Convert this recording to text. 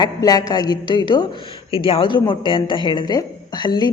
Black ಆಗಿತ್ತು ಇದು. ಇದು ಯಾವುದ್ರ ಮೊಟ್ಟೆ ಅಂತ ಹೇಳಿದ್ರೆ ಹಲ್ಲಿ.